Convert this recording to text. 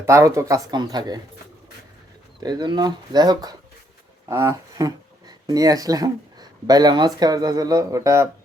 তারও তো কাজ কাম থাকে। তো এই জন্য যাই হোক নিয়ে আসলাম। বাইলা মাছ খাওয়ার চাচ্ছিল ওটা।